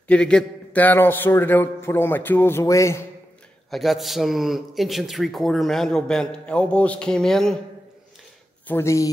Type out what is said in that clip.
Gonna get that all sorted out, put all my tools away. I got some 1 3/4 mandrel bent elbows came in for the